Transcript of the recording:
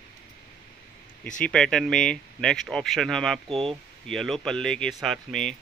इसी पैटर्न में next option हम आपको येलो पल्ले के साथ में।